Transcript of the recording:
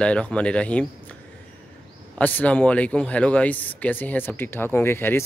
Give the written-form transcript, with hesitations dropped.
बिस्मिल्लाहिर्रहमानिर्रहीम। अस्सलाम वालेकुम। हेलो गाइस, कैसे हैं सब? ठीक ठाक होंगे, खैरियत।